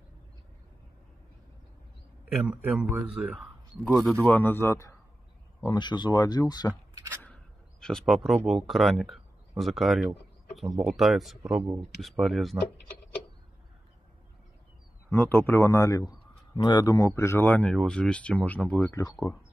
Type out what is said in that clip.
ММВЗ. Года два назад он еще заводился. Сейчас попробовал, краник закорел. Он болтается, пробовал, бесполезно. Но топливо налил. Но я думаю, при желании его завести можно будет легко.